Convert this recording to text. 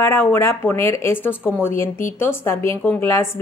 Para ahora poner estos como dientitos también con glass.